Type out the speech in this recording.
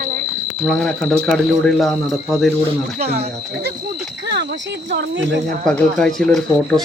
നമ്മളങ്ങനെ കണ്ടൽക്കാടിലൂടെയുള്ള ആ നടപ്പാതയിലൂടെ നടക്കുകയാണ് രാത്രി. ഇതിന്റെ ഞാൻ പകൽ കാഴ്ചയിലൊരു ഫോട്ടോസ്.